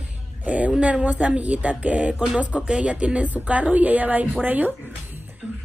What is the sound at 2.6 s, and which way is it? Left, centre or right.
A woman's voice, right.